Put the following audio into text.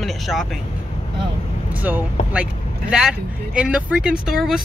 Minute shopping. Oh. So like that stupid. In the freaking store was.